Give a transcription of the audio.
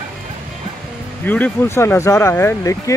Beautiful सा नज़ारा है, लेकिन।